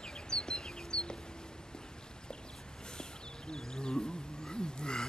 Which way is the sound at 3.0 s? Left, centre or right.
Centre.